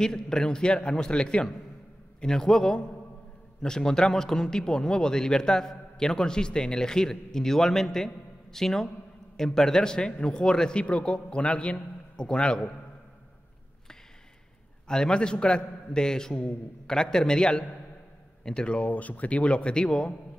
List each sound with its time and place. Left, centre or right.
0.0 s a man's voice: centre
14.9 s a man's voice: centre
18.8 s a man's voice: left; by 20.2 s centre